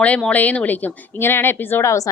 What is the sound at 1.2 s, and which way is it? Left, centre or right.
Speech, left.